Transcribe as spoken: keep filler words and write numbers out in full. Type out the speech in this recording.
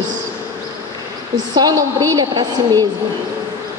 O sol não brilha para si mesmo.